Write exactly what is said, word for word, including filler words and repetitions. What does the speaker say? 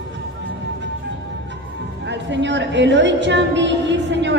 Al señor Eloy Chambi y señora.